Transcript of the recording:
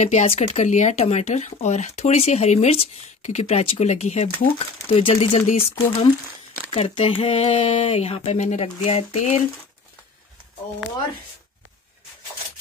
प्याज कट कर लिया है, टमाटर और थोड़ी सी हरी मिर्च, क्योंकि प्राची को लगी है भूख। तो जल्दी जल्दी इसको हम करते हैं। यहाँ पे मैंने रख दिया है तेल और।